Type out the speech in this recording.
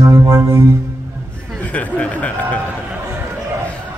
Only one.